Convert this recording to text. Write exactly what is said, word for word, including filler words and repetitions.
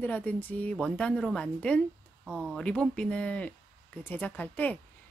라든지 원단으로 만든 어, 리본핀을 그 제작할 때.